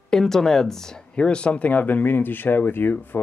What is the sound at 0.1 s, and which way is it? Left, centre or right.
Speech, centre.